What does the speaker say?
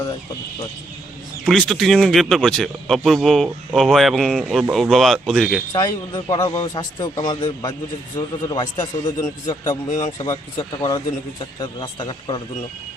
যায় কতটুকু আছে। পুলিশ তো তিনজনকে গ্রেপ্তার করেছে, অপূর্ব, অভয় এবং ওর বাবা ওদেরকে। চাই ওদের করার শাস্তি হোক। আমাদের বাধ্য ছোটো ছোটো বাচ্চা আছে, ওদের জন্য কিছু একটা মীমাংসা বা কিছু একটা করার জন্য, কিছু একটা রাস্তাঘাট করার জন্য।